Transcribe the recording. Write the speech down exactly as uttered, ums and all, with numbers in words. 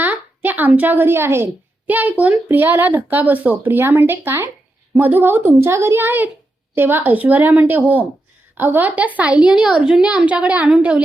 ते आमच्या घरी आहे. ते ऐकून प्रियाला धक्का बसतो. प्रिया म्हणते, काय, मधुभाऊ तुमच्या घरी आहेत? तेव्हा ऐश्वर्या म्हणते, हो अगं, त्या सायली आणि अर्जुनने आमच्याकडे आणून ठेवले.